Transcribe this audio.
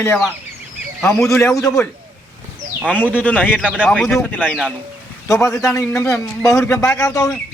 લેવા હમુદું લેવું તો બોલ. અમુદું તો નહીં, એટલા બધા પૈસા ક્યાંથી લાવીને આલું? તો પછી તને એમને 2 રૂપિયા બાઈક આવતો હોય.